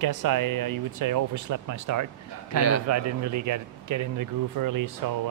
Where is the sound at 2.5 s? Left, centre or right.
Left.